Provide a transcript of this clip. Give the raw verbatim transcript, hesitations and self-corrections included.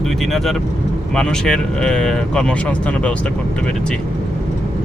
দুই তিন হাজার মানুষের কর্মসংস্থানের ব্যবস্থা করতে পেরেছি।